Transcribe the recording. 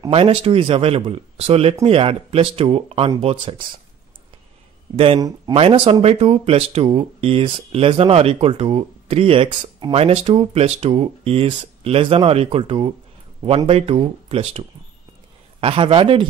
minus 2 is available, so let me add plus 2 on both sides. Then minus 1 by 2 plus 2 is less than or equal to 3x minus 2 plus 2 is less than or equal to 1 by 2 plus 2. I have added